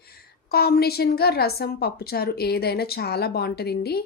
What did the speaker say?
కాంబినేషన్గా రసం, పప్పుచారు ఏదైనా చాలా బాగుంటుందండి.